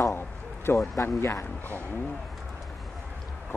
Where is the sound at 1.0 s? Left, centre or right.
Left.